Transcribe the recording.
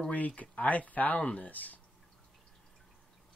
Week, I found this.